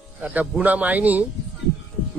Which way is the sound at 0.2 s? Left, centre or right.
Right.